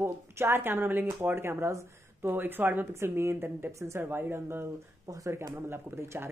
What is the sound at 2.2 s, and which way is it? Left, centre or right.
Speech, right.